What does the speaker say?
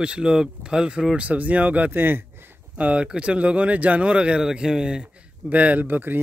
कुछ लोग फल फ्रूट सब्जियां उगाते हैं और कुछ लोगों ने जानवर वगैरह रखे हुए हैं, बैल बकरियां।